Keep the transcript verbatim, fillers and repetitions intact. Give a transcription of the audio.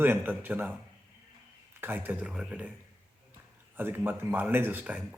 ಎಂಟು ಹತ್ತು ಜನ ಕಾಯ್ತಾಯಿದ್ರು ಹೊರಗಡೆ. ಅದಕ್ಕೆ ಮತ್ತೆ ಮಾರನೇ ದಿವಸ ಟೈಮ್.